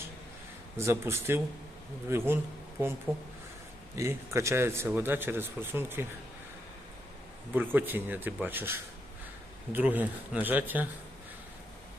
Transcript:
Запустив двигун, помпу, і качається вода через форсунки, булькотіння ти бачиш. Друге нажаття.